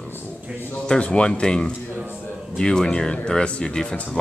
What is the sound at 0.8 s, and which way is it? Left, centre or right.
Speech, left.